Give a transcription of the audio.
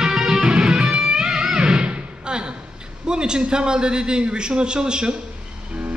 Aynen. Bunun için temelde dediğim gibi şuna çalışın.